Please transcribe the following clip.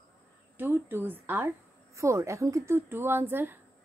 Two twos are four. এখন কিন্তু two one's আর।